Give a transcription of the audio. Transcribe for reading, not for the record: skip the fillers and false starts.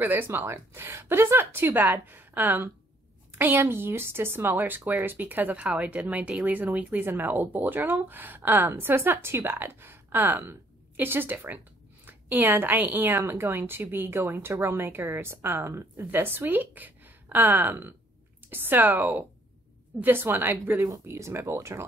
Where they're smaller. But it's not too bad. I am used to smaller squares because of how I did my dailies and weeklies in my old bullet journal. So it's not too bad. It's just different. And I am going to be going to Realmakers this week. So this one, I really won't be using my bullet journal.